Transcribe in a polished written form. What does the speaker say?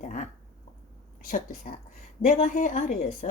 셔트사. 내가 해 아래에서.